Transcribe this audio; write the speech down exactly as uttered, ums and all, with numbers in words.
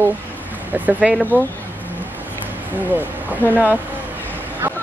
That's available. We've got Kuna.